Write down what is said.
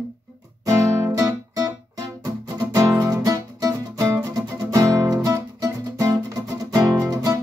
(no speech)